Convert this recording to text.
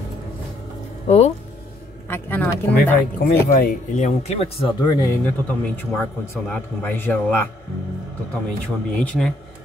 Ou? Ah, não, aqui não dá. Como ele é um climatizador, né? Ele não é totalmente um ar-condicionado, não vai gelar totalmente o ambiente, né?